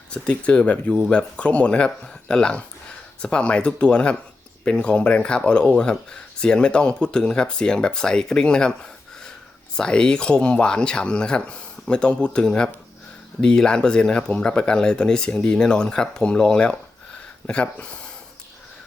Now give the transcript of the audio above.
สติกเกอร์แบบอยู่แบบครบหมดนะครับ ด้านหลัง สภาพใหม่ทุกตัวนะครับ เป็นของแบรนด์ครับออโรนะครับ เสียงไม่ต้องพูดถึงนะครับ เสียงแบบใสกริ้งนะครับ ใสคมหวานฉ่ำนะครับ ไม่ต้องพูดถึงนะครับ ดี1,000,000%นะครับ ผมรับประกันเลยตัวนี้เสียงดีแน่นอนครับ ผมลองแล้ว นะครับ